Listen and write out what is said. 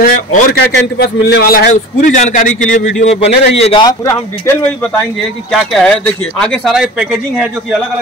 है और क्या क्या इनके पास मिलने वाला है, उस पूरी जानकारी के लिए वीडियो में बने रहिएगा। पूरा हम डिटेल में भी बताएंगे कि क्या क्या है। देखिए आगे सारा ये पैकेजिंग है जो कि अलग अलग।